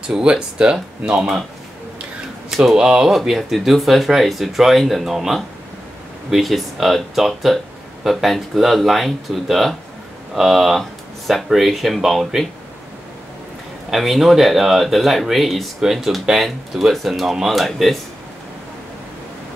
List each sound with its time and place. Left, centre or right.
0.1 s speech: centre
2.5 s speech: centre
2.8 s speech: centre
3.1 s speech: centre
13.9 s speech: centre